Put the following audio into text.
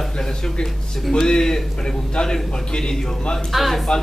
Aclaración que se puede preguntar en cualquier idioma y si hace falta.